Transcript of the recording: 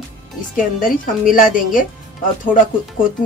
इसके अंदर ही हम मिला देंगे और थोड़ा